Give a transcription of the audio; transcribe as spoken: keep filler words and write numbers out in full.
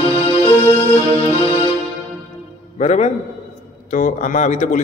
બરાબર? તો આમાં આવી રીતે બોલી.